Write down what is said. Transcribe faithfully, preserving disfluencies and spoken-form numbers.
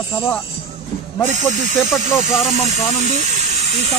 సభ మరికొద్ది సేపట్లో ప్రారంభం కానుంది. ఈ సభ.